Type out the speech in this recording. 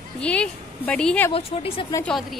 ये बड़ी है, वो छोटी सपना चौधरी।